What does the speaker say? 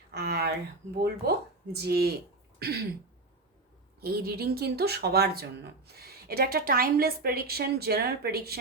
আর বলবো যে এই রিডিং কিন্তু সবার জন্য, এটা একটা timeless prediction, general prediction.